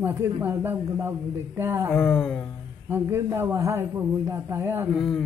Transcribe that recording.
Masih malam gelap gulita. Mungkin dah wahai pemuda tayang.